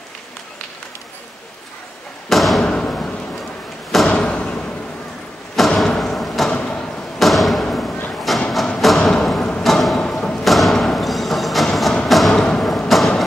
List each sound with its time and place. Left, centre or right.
2.2 s thump: centre
2.6 s thump: centre
4.1 s thump: centre
5.9 s thump: centre
6.5 s a sound: centre
7.2 s a sound: centre